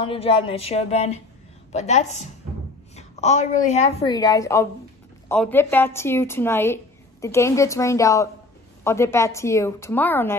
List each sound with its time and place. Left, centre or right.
0.0 s a woman's voice: centre